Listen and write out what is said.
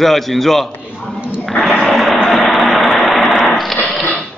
请坐。